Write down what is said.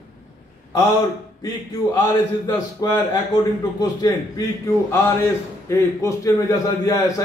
और PQRS is the square according to question. PQRS ये question में जैसा दिया है ऐसा।